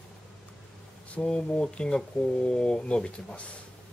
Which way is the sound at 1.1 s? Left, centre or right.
Left.